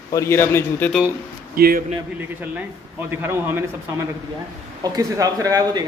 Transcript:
और ये रहे अपने जूते, तो ये अपने अभी लेके चल रहे हैं और दिखा रहा हूँ वहाँ मैंने सब सामान रख दिया है और किस हिसाब से रखा है वो देख।